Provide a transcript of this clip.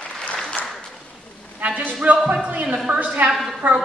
Now, just real quickly, in the first half of the program,